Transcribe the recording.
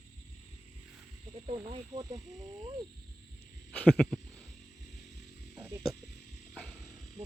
ไปตัวน้อยโคตรจะโอ้ย เด็ก